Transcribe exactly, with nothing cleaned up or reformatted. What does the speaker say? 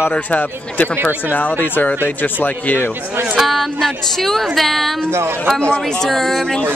Daughters have different personalities, or are they just like you? Um, now, two of them are more reserved and